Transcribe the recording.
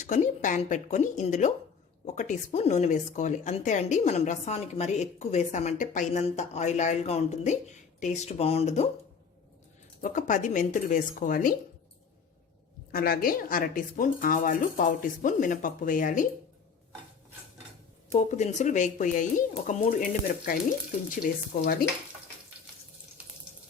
కొని ప్యాన్ పెట్టుకొని ఇందులో 1 టీ స్పూన్ నూనె వేసుకోవాలి. అంతే అండి. మనం రసానికి మరీ ఎక్కువ వేసామంటే పైనంత ఆయిల్ ఆయిల్గా ఉంటుంది, టేస్ట్ బాగుండదు. ఒక 10 మెంతులు వేసుకోవాలి. అలాగే అర టీ స్పూన్ ఆవాలు, పావు టీ స్పూన్ మినపప్పు వేయాలి. పోపు దినుసులు వేగిపోయాయి. ఒక 3 ఎండుమిరపకాయని తుంచి వేసుకోవాలి.